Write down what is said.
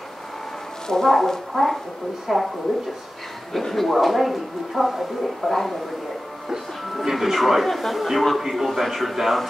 Well, that was practically sacrilegious. If you were a lady, you took a dig, but I never did. In Detroit, fewer people ventured downtown.